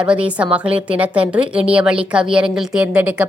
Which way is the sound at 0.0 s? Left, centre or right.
Centre.